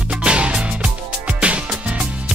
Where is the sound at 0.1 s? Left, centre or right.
Centre.